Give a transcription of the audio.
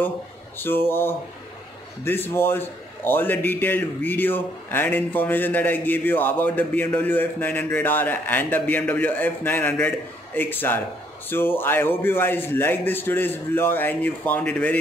So this was all the detailed video and information that I gave you about the BMW F900R and the BMW F900 XR. So I hope you guys like this today's vlog and you found it very